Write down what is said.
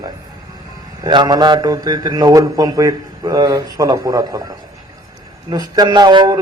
नाही. आम्हाला आठवतंय ते नवल पंप एक सोलापुरात होता. नुसत्या नावावर.